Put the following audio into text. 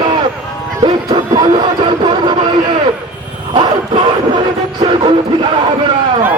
এই 56,000 বর্গ মাইলে আর পাওয়ার পলিটিক্সের কোনো ঠিকানা হবে না।